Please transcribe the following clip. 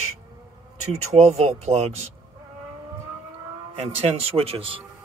Two 12-volt plugs, and 10 switches.